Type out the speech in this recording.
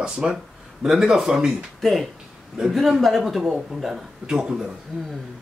Semaine, mais na ndenge ya famille. Te, bino mibale moto bokokundana. Tokundana.